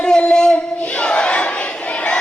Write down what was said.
ಎಲ್ಲಿ?